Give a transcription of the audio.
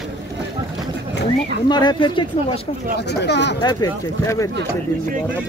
Bunlar hep erkek mi başkan? Hep erkek, hep erkek dediğim gibi arkadaşlar.